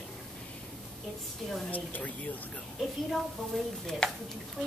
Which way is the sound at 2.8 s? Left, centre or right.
Centre.